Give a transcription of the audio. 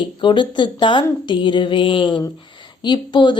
கொடுத்துத்தான் தீருவேன். இப்போது.